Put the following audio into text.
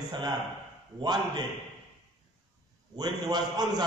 Salam, one day, when he was on the